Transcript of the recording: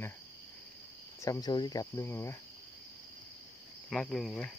Nè, xong xuôi cái cặp luôn rồi á, mất luôn rồi á.